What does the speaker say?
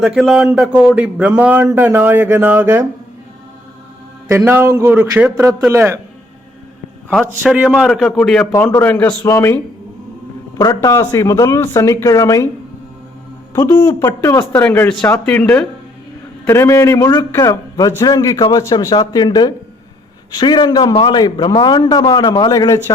அகிலாண்ட கோடி பிரம்மாண்ட நாயகனாக தென்னாங்கூர் க்ஷேத்திரத்தில் ஆச்சரியமாக இருக்கக்கூடிய பாண்டுரங்க சுவாமி புரட்டாசி முதல் சனிக்கிழமை புது பட்டு வஸ்திரங்கள் சாத்திண்டு, திருமேனி முழுக்க வஜ்ரங்கி கவச்சம் சாத்திண்டு, ஸ்ரீரங்கம் மாலை பிரம்மாண்டமான மாலைகளை.